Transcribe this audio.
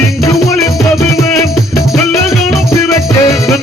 இங்கு ஒளிந்ததுன்னு நல்ல காலம் பிறக்க.